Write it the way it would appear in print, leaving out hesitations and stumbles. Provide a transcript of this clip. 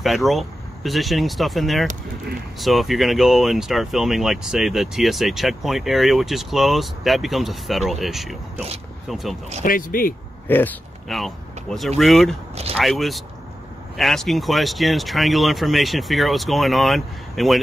Federal positioning stuff in there. So if you're going to go and start filming, like, say, the TSA checkpoint area, which is closed, that becomes a federal issue. Film, film, film, film. Place B. Yes. Now, wasn't rude. I was asking questions, trying to get a little information, figure out what's going on. And when